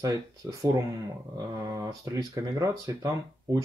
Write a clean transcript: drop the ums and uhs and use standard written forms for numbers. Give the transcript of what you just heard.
Сайт, форум австралийской миграции, там очень